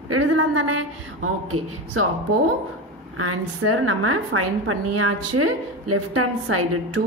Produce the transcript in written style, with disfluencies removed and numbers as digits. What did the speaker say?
எழுதலாம் தானே? Okay, so அப்போது ஆன்சர் நம்ம ஃபைண்ட் பண்ணியாச்சு. Left hand side 2.